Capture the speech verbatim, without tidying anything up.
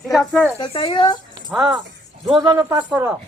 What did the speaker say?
ঠিক আছে? তাই। হ্যাঁ, দুজনে পাক করো।